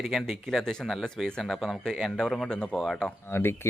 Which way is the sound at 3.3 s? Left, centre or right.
Left.